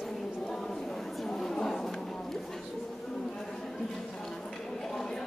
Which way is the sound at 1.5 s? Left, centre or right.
Centre.